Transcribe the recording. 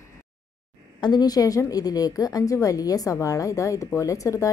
അതിനുശേഷം ഇതിലേക്ക് 5 വലിയ സവാള ഇതാ ഇതുപോലെ ചെറുതായി